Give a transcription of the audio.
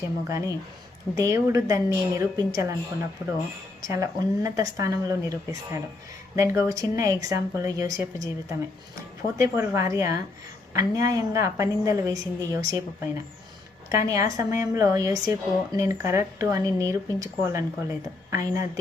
ఏమో కానీ దేవుడు దాన్ని నిరూపించాలనుకున్నప్పుడు చాలా ఉన్నత స్థానంలో నిరూపిస్తాడు. దానికి ఒక చిన్న ఎగ్జాంపుల్ యోసేపు జీవితమే. పోతీఫరు భార్య అన్యాయంగా అపనిందలు వేసింది యోసేపు పైన. కానీ ఆ సమయంలో యోసేపు నేను కరెక్టు అని నిరూపించుకోవాలనుకోలేదు. ఆయన.